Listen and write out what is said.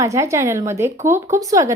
माझ्या चॅनलमध्ये खूप खूप स्वागत.